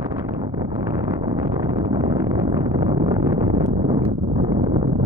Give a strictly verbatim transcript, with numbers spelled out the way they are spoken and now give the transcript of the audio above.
(no speech)